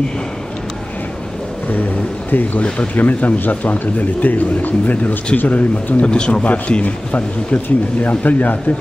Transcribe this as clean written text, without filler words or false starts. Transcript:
Tegole, praticamente hanno usato anche delle tegole, come vede lo spessore dei mattoni sono piattini. Infatti sono piattini, le hanno tagliate.